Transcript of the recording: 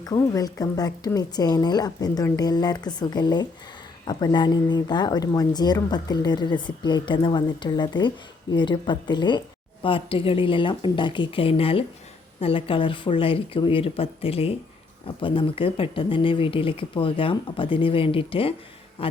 Welcome back to my channel. അപ്പോൾ എന്തുണ്ട്, എല്ലാവർക്കും സുഖമല്ലേ? അപ്പോൾ ഞാനിന്നിതാ ഒരു മൊഞ്ചേറും പത്തിലിന്റെ ഒരു റെസിപ്പി ആയിട്ടാണ് വന്നിട്ടുള്ളത്. ഈ ഒരു പത്തിൽ പാർട്ടികളിലെല്ലാം ഉണ്ടാക്കി കഴിഞ്ഞാൽ നല്ല കളർഫുള്ളായിരിക്കും ഈ ഒരു പത്തിൽ. അപ്പോൾ നമുക്ക് പെട്ടെന്ന് തന്നെ വീഡിയോയിലേക്ക് പോകാം. അപ്പോൾ അതിന് വേണ്ടിയിട്ട്